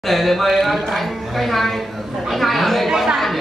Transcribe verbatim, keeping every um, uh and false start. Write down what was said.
Để để mời anh anh anh hai anh hai ở đây có hai.